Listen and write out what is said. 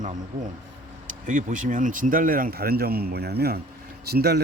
나무고, 여기 보시면은 진달래랑 다른 점은 뭐냐면, 진달래.